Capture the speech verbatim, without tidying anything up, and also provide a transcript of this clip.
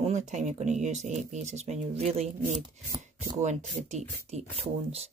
Only time you're going to use the eight Bs is when you really need to go into the deep, deep tones.